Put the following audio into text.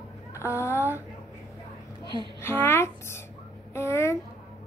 A hat and.